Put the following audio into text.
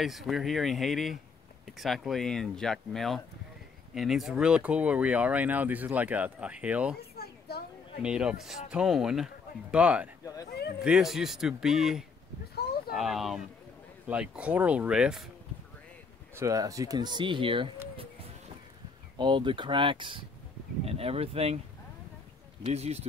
Guys, we're here in Haiti, exactly in Jacmel, and it's really cool where we are right now. This is like a hill made of stone, but this used to be like coral reef. So as you can see here, all the cracks and everything, this used to